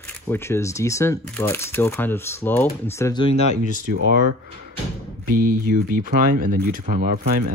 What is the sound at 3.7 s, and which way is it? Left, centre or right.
Speech, right.